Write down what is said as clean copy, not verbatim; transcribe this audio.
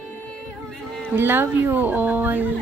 Love you all.